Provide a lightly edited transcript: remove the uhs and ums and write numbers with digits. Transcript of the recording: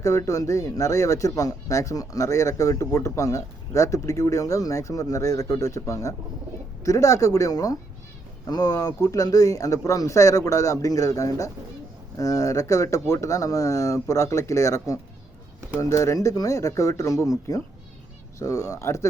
ரெக்கை வெட்டு வந்து நிறைய வச்சுருப்பாங்க. மேக்ஸிமம் நிறைய ரெக்கை வெட்டு போட்டிருப்பாங்க. வேத்து பிடிக்கக்கூடியவங்க மேக்ஸிமம் நிறைய ரெக்கை வெட்டு வச்சுருப்பாங்க. திருடாக்கக்கூடியவங்களும் நம்ம கூட்டிலேருந்து அந்த புறா மிஸ் ஆகிடக்கூடாது அப்படிங்கிறதுக்காக ரெக்கை வெட்டை போட்டு தான் நம்ம புறாக்களை கீழே இறக்கும். ஸோ இந்த ரெண்டுக்குமே ரெக்கை வெட்டு ரொம்ப முக்கியம். ஸோ அடுத்த.